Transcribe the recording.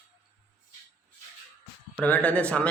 அப்புறமேட்டு வந்து.